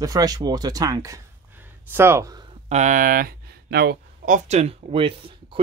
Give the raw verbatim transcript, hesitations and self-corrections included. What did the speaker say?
The freshwater tank. So uh, now often with